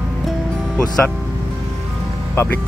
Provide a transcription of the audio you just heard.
Pusat pabrik.